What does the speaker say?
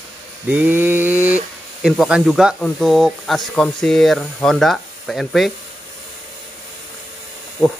Diinfokan juga untuk Askomsir Honda PNP.